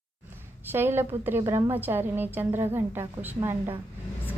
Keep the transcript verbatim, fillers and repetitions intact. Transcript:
Shailputri, Brahmacharini, Chandraghanta, Kushmanda.